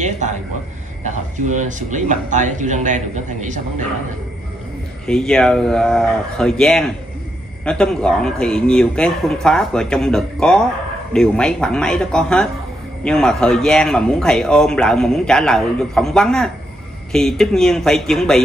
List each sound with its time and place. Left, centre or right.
0.0 s speech: centre
5.0 s speech: centre